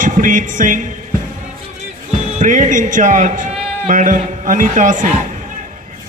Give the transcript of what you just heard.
Preet Singh. Parade in charge Madam Anita Singh.